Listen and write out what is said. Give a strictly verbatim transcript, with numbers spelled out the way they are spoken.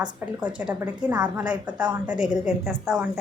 హాస్పిటల్కి వచ్చేటప్పటికి నార్మల్ అయిపోతూ ఉంటారు, ఎగిరి గంతేస్తూ ఉంటారు.